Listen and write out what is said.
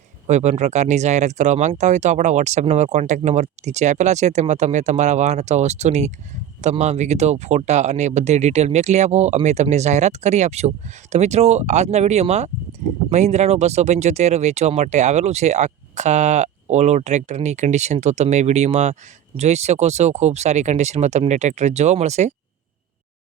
કોઈપણ પ્રકારની જાહેરાત કરવા માંગતા હોય તો આપણા WhatsApp number, contact number નીચે આપેલા છે, તેમાં તમે તમારા વાહન અથવા વસ્તુની તમામ વિગતો, ફોટા અને બધી ડિટેલ મોકલી આપો, અમે તમને જાહેરાત કરી આપશું. તો મિત્રો, આજના વિડીયોમાં મહિન્દ્રાનું 275 વેચવા માટે આવેલું છે. આખા ઓલો ટ્રેક્ટરની કન્ડિશન તો તમે વિડીયોમાં જોઈ શકો છો. ખૂબ સારી કન્ડિશનમાં તમને ટ્રેક્ટર જોવા મળશે.